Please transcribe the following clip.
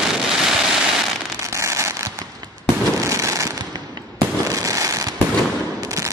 (no speech)